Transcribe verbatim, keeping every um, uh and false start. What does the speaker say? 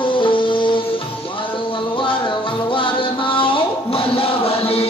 والوار والوار والوار معه. ولا ولي.